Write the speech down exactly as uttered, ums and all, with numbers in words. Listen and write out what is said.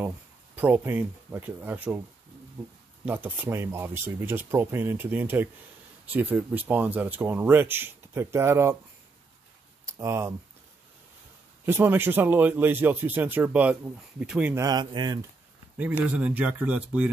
Propane, like actual, not the flame obviously, but just propane into the intake. See if it responds that it's going rich, to pick that up. Um, just wanna make sure it's not a lazy L two sensor, but between that and maybe there's an injector that's bleeding.